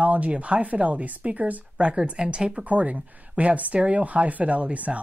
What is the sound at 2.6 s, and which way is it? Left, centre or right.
Speech, right.